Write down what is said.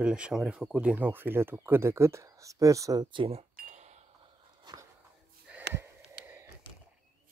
Și am refăcut din nou filetul cât de cât. Sper să țină.